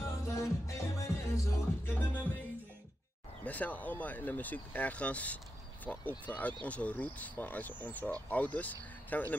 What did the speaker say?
We zijn allemaal in de muziek ergens, ook vanuit onze roots, vanuit onze ouders, zijn we in de